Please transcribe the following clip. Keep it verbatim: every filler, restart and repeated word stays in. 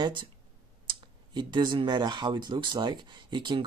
It doesn't matter how it looks like. You can